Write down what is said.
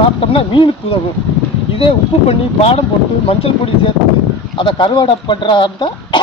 சாப்பிட்டோம்னா மீனுக்கு உதவும். இதே உப்பு பண்ணி பாடம் போட்டு மஞ்சள் பொடி சேர்த்து அதை கருவாடை பண்ணுறதா இருந்தால்.